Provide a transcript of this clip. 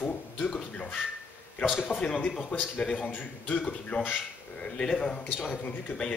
Deux copies blanches. Et lorsque le prof lui a demandé pourquoi est-ce qu'il avait rendu deux copies blanches, l'élève en question a répondu que il